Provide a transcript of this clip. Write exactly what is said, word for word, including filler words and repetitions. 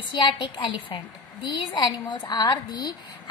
Asiatic elephant. These animals are the